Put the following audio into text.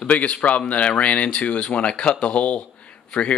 The biggest problem that I ran into is when I cut the hole for here.